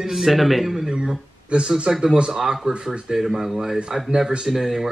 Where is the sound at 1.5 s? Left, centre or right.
Right.